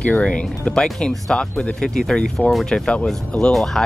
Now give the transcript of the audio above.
Gearing. The bike came stock with a 5034, which I felt was a little high.